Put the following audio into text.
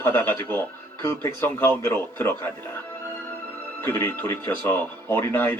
받아가지고 그 백성 가운데로 들어가니라. 그들이 돌이켜서 어린아이.